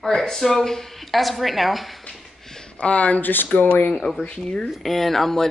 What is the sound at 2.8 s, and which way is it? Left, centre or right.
Speech, left.